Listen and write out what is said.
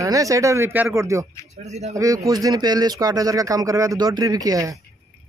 नहीं, ସେଇଟା रिपेयर कर दियो। अभी कुछ दिन पहले इसको 8000 का काम करवाया तो 2 ट्रिप किया है।